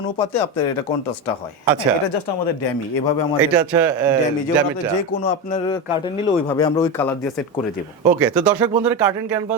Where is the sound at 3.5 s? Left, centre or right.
Centre.